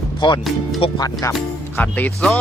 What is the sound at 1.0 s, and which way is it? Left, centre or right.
Speech, left.